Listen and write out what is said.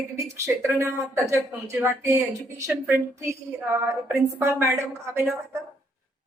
વિવિધ ક્ષેત્રના તજજ્ઞો, જેવા કે એજ્યુકેશન ફિલ્ડથી પ્રિન્સિપાલ મેડમ આવેલા હતા.